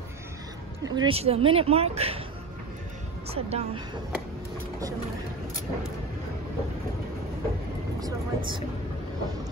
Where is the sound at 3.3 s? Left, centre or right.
Centre.